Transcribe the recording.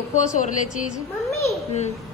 खोस और ले चीज। मम्मी।